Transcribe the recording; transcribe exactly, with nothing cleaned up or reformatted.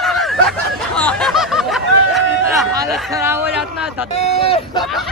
हालत खराब हो जाता है।